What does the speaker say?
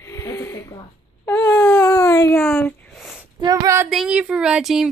That's a fake laugh. Oh my god. So, bro, thank you for watching.